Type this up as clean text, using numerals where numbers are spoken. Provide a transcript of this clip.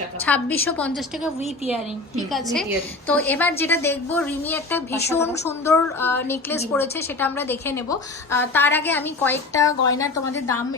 2650 টাকা with earring, ঠিক আছে। With earring. তো এবার যেটা দেখবো, রিমি একটা ভীষণ সুন্দর নেকলেস পরেছে, সেটা আমরা দেখে নেব। তার আগে আমি কয়েকটা গয়নার তোমাদের দাম।